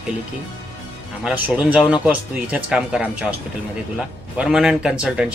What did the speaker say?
केली की आम्हाला सोडून जाऊ नकोस, तू इथेच काम कर आमच्या हॉस्पिटलमध्ये, तुला परमनंट कन्सल्टन्सी.